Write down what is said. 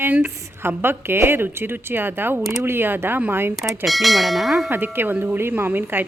Friends, ಹಬ್ಬಕ್ಕೆ ರುಚಿ ರುಚಿಯಾದ ಹುಳಿ ಹುಳಿಯಾದ ಮಾವಿನಕಾಯಿ ಚಟ್ನಿ ಮಾಡೋಣ. ಅದಕ್ಕೆ ಒಂದು ಹುಳಿ ಮಾವಿನಕಾಯಿ.